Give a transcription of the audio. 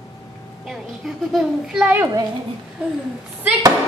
Fly away. 6.